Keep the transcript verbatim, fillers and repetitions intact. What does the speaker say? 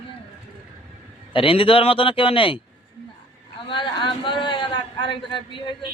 রেন্দি দেওয়ার মতো না কেউ নেই? আমার আমারও আরেক জায়গায় বিয়ে হয়েছে।